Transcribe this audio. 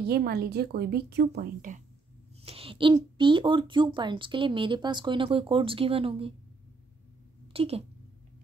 ये मान लीजिए कोई भी Q point है। इन P और Q points के लिए मेरे पास कोई ना कोई कोड्स गिवन होंगे, ठीक है।